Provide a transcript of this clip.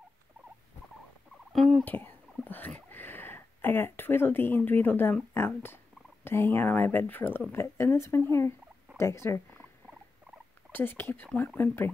Okay, look. I got Tweedledee and Tweedledum out to hang out on my bed for a little bit. And this one here, Dexter, just keeps whimpering.